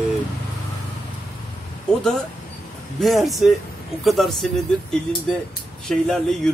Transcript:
O da meğerse o kadar senedir elinde şeylerle yürüyor.